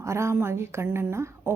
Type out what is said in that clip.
ಆರಾಮಾಗಿ ಕಣ್ಣನ್ನು.